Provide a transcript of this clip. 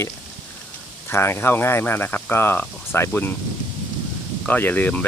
ทางเข้าง่ายมากนะครับ ก็สายบุญ ก็อย่าลืม